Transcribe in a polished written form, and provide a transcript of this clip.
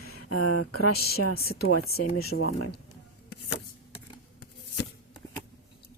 Краща ситуація між вами.